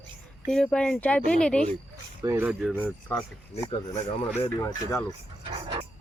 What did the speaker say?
ધીરુભાઈ ચા પી લીધી. તઈ રજ થાશે નીકળશે, નકર હમણાં 2 દિવસ ચાલુ.